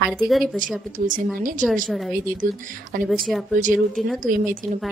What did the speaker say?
આરતી કરી પછી આપણે તુલસી માને જળ ચડાવી દીધું અને પછી આપણું જે રૂટીન હતું એ મેથીનું.